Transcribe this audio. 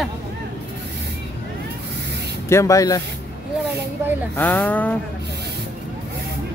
¿Quién baila? Ella baila, ahí baila. Ah.